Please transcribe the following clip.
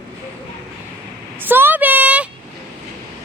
Sobe!